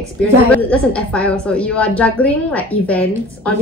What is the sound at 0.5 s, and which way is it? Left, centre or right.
A woman's voice, centre.